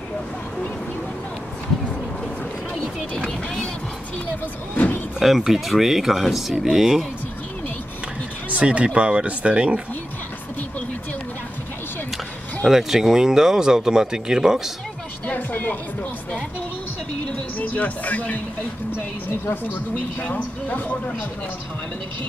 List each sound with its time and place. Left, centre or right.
4.7 s slam: left
5.2 s speech: centre
8.5 s speech: right
12.6 s speech: centre
15.2 s music: left
17.6 s speech: left
18.9 s a woman's voice: left